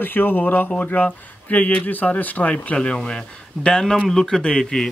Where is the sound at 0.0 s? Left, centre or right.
Left.